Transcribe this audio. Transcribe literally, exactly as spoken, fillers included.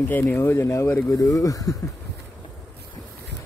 Kene oh jana gudu.